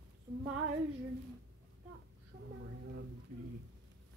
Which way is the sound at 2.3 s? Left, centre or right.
Right.